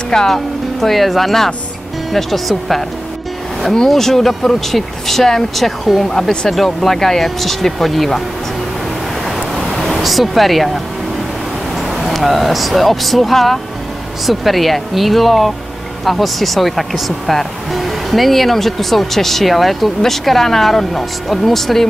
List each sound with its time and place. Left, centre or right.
0.3 s speech: centre
9.2 s a sound: centre
11.9 s speech: centre